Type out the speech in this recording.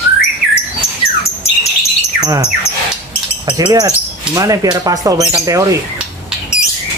Nah, kasih lihat gimana piara pastol, banyakkan teori.